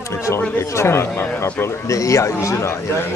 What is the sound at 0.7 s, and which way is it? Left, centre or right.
Speech, left.